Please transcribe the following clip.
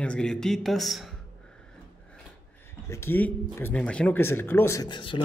Grietitas. Y aquí, pues me imagino que es el closet.